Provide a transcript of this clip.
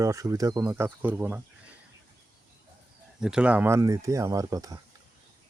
অসুবিধা কোনো কাজ করব না। এটা হলো আমার নীতি, আমার কথা।